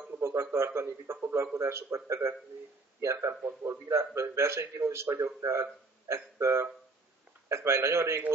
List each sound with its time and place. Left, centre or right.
0.2 s speech: right
3.4 s speech: right
3.8 s speech: right